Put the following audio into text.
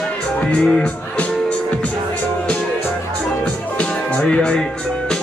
Sí. Ahí, ahí.